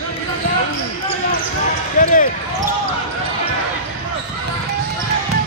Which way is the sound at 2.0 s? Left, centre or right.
Left.